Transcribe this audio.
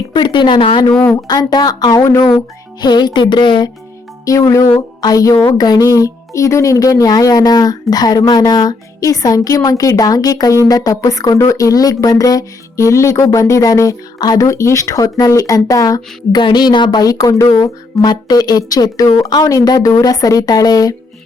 ಬಿಟ್ಬಿಡ್ತೀನ ನಾನು ಅಂತ ಅವನು ಹೇಳ್ತಿದ್ರೆ ಇವಳು, ಅಯ್ಯೋ ಗಣಿ, ಇದು ನಿನಗೆ ನ್ಯಾಯನ ಧರ್ಮನ? ಈ ಸಂಕಿ ಮಂಕಿ ಡಾಂಗಿ ಕೈಯಿಂದ ತಪ್ಪಿಸ್ಕೊಂಡು ಇಲ್ಲಿಗೆ ಬಂದ್ರೆ ಇಲ್ಲಿಗೂ ಬಂದಿದ್ದಾನೆ, ಅದು ಇಷ್ಟು ಹೊತ್ನಲ್ಲಿ ಅಂತ ಗಣಿನ ಬೈಕೊಂಡು ಮತ್ತೆ ಎಚ್ಚೆತ್ತು ಅವನಿಂದ ದೂರ ಸರಿತಾಳೆ.